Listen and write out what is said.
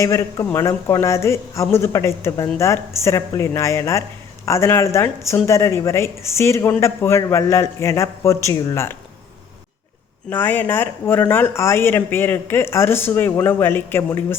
அனைவருக்கும் மனம் கோணாது அமுது படைத்து வந்தார் சிறப்புலி நாயனார். அதனால்தான் சுந்தரர் இவரை சீர்கொண்ட புகழ் வள்ளல் என போற்றியுள்ளார். நாயனார் ஒரு நாள் 1000 பேருக்கு அறுசுவை உணவு அளிக்க முடிவு.